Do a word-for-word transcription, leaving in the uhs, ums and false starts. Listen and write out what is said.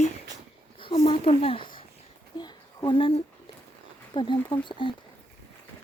เข้ามาเปิ้นว่า เนี่ยคนนั้น เปิ้นทำความสะอาด